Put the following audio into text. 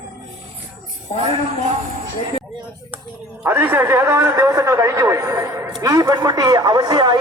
അതിനുശേഷം ഏതാനും ദിവസങ്ങൾ കഴിഞ്ഞുപോയി. ഈ പെൺകുട്ടി അവശയായി.